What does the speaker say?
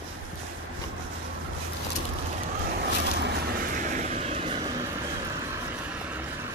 (no speech)